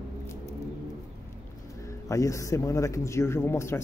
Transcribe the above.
Aí essa semana, daqui uns dias, eu já vou mostrar.